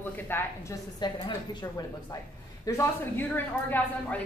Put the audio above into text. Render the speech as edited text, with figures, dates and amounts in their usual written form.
Look at that in just a second. I have a picture of what it looks like. There's also uterine orgasm, or they